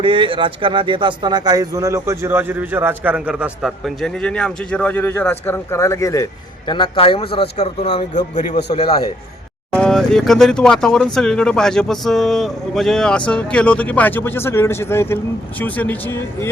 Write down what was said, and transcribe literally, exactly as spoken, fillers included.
राजकारणात येत असताना काही जुने लोक जिरवाजिरवीचे राजकारण करत असतात, पण ज्यांनी ज्यांनी आमचे जिरवाजिरवीचे राजकारण करायला गेले त्यांना कायमच राजकारणातून आम्ही गप घरी बसवलेलं आहे. एकंदरीत वातावरण सगळीकडे भाजपचं, म्हणजे असं केलं होतं की भाजपच्या सगळीकडे सीटा येतील, शिवसेनेची.